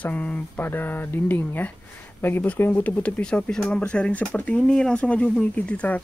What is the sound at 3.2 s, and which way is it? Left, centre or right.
Speech, centre.